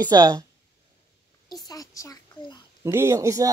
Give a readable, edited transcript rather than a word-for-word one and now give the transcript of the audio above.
Isa. Isa chocolate. Hindi, yung isa.